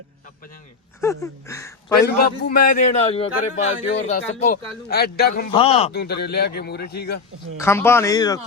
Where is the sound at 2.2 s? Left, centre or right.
Left.